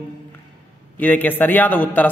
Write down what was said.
ಇದಕ್ಕೆ ಸರಿಯಾದ ಉತ್ತರ.